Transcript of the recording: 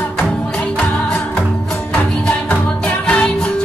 Por ahí va, la vida no te haga.